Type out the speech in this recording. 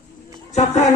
Chakka.